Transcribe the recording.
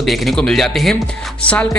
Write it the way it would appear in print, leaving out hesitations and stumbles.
देखने को मिल जाते हैं। साल का।